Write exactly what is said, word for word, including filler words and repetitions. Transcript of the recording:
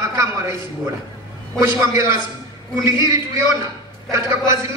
Makamu wa Rais bora. Mheshimiwa mgeni rasmi, kundi hili tuliona katika kuadhimisha.